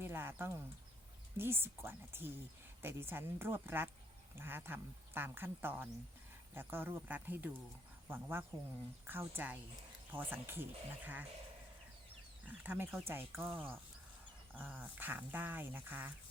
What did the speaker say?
เวลาต้อง 20 กว่านาที แต่ดิฉันรวบรัดนะคะทำตามขั้นตอน แล้วก็รวบรัดให้ดู หวังว่าคงเข้าใจพอสังเขปนะคะ ถ้าไม่เข้าใจก็ ถามได้นะคะ